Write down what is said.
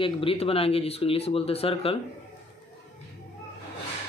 एक वृत्त बनाएंगे जिसको इंग्लिश में बोलते हैं सर्कल।